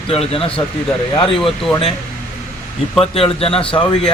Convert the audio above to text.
27 ಜನ ಸತ್ತಿದ್ದಾರೆ. ಯಾರು ಇವತ್ತು ಹೊಣೆ? 27 ಜನ ಸಾವಿಗೆ.